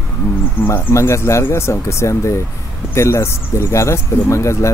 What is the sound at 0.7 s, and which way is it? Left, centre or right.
Speech, left.